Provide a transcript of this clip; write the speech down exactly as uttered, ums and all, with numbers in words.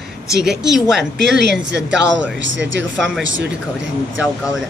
几个亿万 billions of dollars 的这个 pharmaceutical 很糟糕的。